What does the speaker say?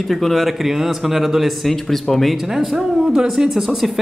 Quando eu era criança, quando eu era adolescente principalmente, né? Você é um adolescente, você só se